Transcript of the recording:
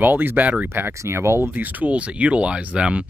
All these battery packs and you have all of these tools that utilize them.